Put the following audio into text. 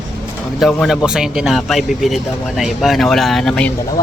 Huwag daw muna buksan yung tinapay, bibili daw muna iba. Nawala na naman yung dalawa.